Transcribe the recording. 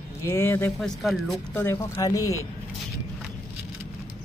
ये देखो इसका लुक तो देखो खाली।